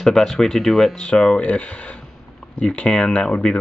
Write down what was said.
The best way to do it, so if you can, that would be the